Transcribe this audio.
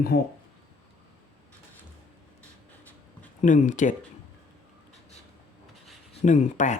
6 17 18.